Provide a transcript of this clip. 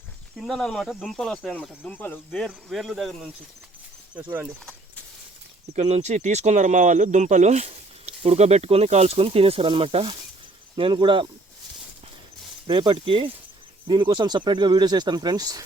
కింద అనమాట దుంపలు వస్తాయి అనమాట. దుంపలు వేర్లు దగ్గర నుంచి ఇక్కడ చూడండి, ఇక్కడ నుంచి తీసుకున్నారు మా వాళ్ళు దుంపలు, ఉడకబెట్టుకొని కాల్చుకొని తినేస్తారు అనమాట. నేను కూడా రేపటికి దీనికోసం సపరేట్గా వీడియో చేస్తాను ఫ్రెండ్స్.